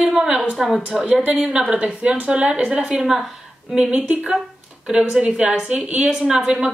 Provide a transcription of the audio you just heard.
Firma me gusta mucho. Ya he tenido una protección solar, es de la firma Mimitika, creo que se dice así, y es una firma